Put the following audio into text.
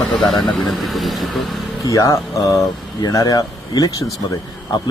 मतदारांना विनंती करू इच्छितो की या येणाऱ्या इलेक्शन्समध्ये आपलं.